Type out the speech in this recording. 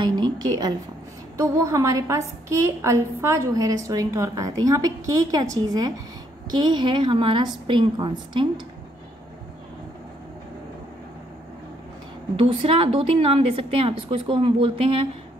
नहीं, के अल्फा। तो वो हमारे पास के अल्फा जो है रेस्टोरिंग टॉर्क आया था। यहाँ पे के क्या चीज़ है, के है हमारा स्प्रिंग कांस्टेंट। दूसरा दो तीन नाम दे सकते हैं आप इसको, इसको हम बोलते हैं।